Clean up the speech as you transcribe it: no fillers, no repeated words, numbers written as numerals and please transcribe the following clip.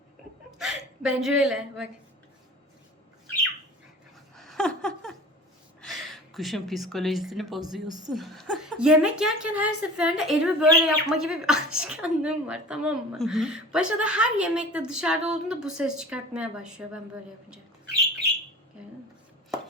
Bence öyle bak. Kuşun psikolojisini bozuyorsun. Yemek yerken her seferinde elimi böyle yapma gibi bir alışkanlığım var, tamam mı? Başa da her yemekte dışarıda olduğunda bu ses çıkartmaya başlıyor ben böyle yapınca. Gördün mü?